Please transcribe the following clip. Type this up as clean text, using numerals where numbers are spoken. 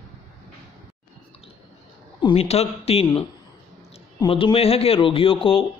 मिथक 3, मधुमेह के रोगियों को।